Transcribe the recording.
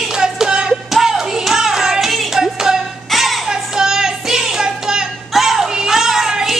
Score, score, S P R E, score, score, S score, C score, score, S P R E.